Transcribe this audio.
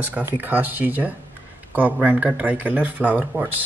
काफ़ी खास चीज़ है, कॉक ब्रांड का try colour flower pots.